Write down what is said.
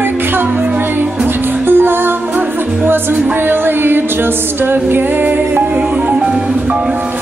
Recovering love wasn't really just a game.